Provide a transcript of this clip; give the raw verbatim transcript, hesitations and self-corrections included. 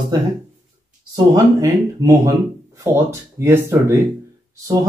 हैं। Sohan and Mohan fought yesterday. Sohan.